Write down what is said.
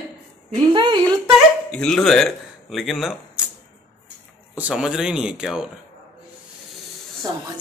हिल रहे, हिलता है, हिल रहे, लेकिन ना वो समझ रही नहीं है क्या हो रहा है। समझ।